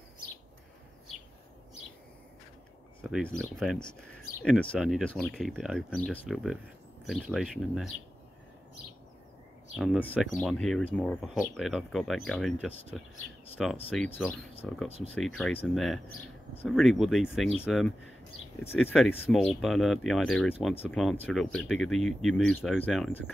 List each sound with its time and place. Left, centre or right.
3.0 s speech: centre
9.8 s speech: centre